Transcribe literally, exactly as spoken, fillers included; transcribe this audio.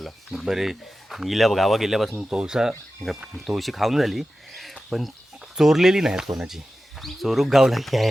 बरे गेल्या गावा गेल्यापासून तोसा तोशी खाऊन झाली, पण चोरलेली नाहीत कोणाची. चोरूक गावला की आहे.